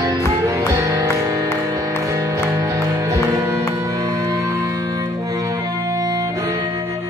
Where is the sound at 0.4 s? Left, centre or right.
Right.